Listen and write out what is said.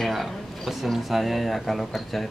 Ya, pesan saya ya kalau kerja.